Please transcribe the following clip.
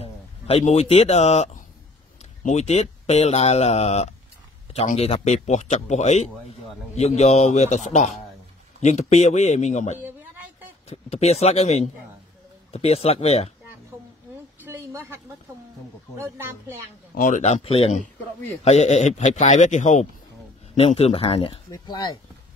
ហើយមួយទៀតពេលដែលចង់និយាយថាពេលពោះចឹកពោះអីយើងយកវាទៅស្ដោះយើងទៅពៀវាឯមីងក៏មិនទៅពៀស្លឹកអីមីងទៅពៀស្លឹកវា ចាធំឆ្លីមើលហាត់មើលធំដូចដើមភ្លាំង អូដូចដើមភ្លៀងហើយផ្លែវាគេហូបនេះខ្ញុំធ្វើបង្ហាញនេះ នេះផ្លែ។